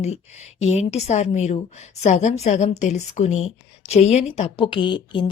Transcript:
ఏంటి సార్ మీరు సగం సగం తెలుసుకుని చెయ్యని తప్పుకి.